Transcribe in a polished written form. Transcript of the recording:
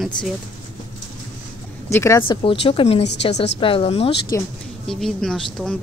Цвет. Декорация паучок. Амина сейчас расправила ножки. И видно, что он